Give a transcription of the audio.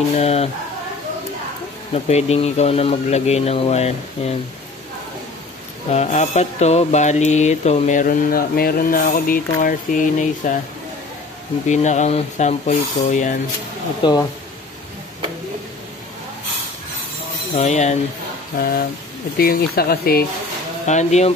Na pwedeng ikaw na maglagay ng wire. Ayan. Apat to, bali ito, meron na ako dito ng RCA na isa. Yung pinakang sample ko, yan. Ito. O, yan. Ito yung isa kasi, hindi yung